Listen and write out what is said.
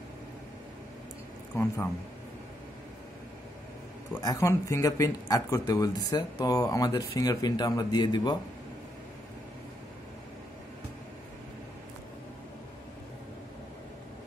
Confirm. তো এখন fingerprint add করতে বলতেছে, তো আমাদের ফিঙ্গারপ্রিন্টটা আমরা দিয়ে দিব।